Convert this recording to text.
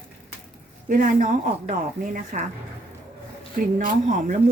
เวลาน้องออกดอกเนี่ยนะคะ กลิ่นน้องหอมละมุน